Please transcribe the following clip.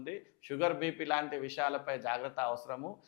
Sugar, BP లాంటి విషయాలపై జాగ్రత్త అవసరము.